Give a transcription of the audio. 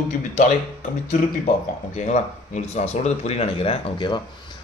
தூக்கி இப்படி தலை அப்படி திருப்பி பார்ப்பான். ஓகேங்களா? உங்களுக்கு நான் சொல்கிறது புரியும் நினைக்கிறேன். ஓகேவா?